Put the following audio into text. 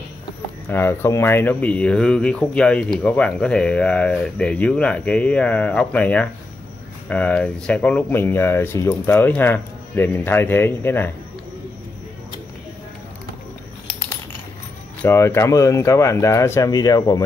Không may nó bị hư cái khúc dây thì các bạn có thể để giữ lại cái ốc này nhá. Sẽ có lúc mình sử dụng tới ha, để mình thay thế những cái này. Rồi, cảm ơn các bạn đã xem video của mình.